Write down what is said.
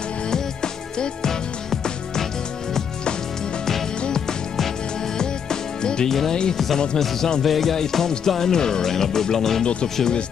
DNA tillsammans med Suzanne Vega i Tom's Diner, en av bubblarna under topp 20.